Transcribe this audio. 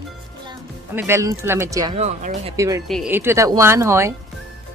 আমি বেলুন ফুলাম এতিয়া ন। আৰু হেপী বাৰ্থডে, এইটো এটা ওৱান হয়।